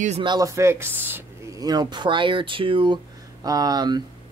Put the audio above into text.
Use Melafix, you know, prior to